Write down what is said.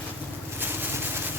(no speech)